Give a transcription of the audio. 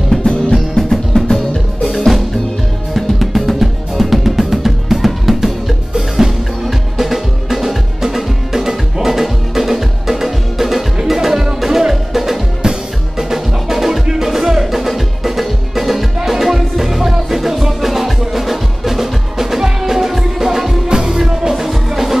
Bon. Depi talè n ap jwe. N ap ba moun byen danse. M ta renmen konnen si gen fanatik nan zòn nan la aswè a. M ta renmen konnen si gen fanatik Carimi nan Boston City aswè.